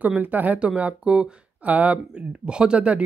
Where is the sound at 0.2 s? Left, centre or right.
Right.